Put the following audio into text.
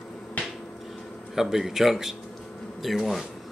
How big chunks do you want?